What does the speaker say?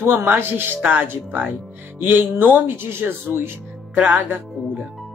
Tua majestade, Pai. E em nome de Jesus, traga cura.